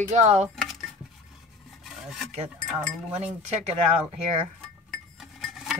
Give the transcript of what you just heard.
We go. Let's get our winning ticket out here.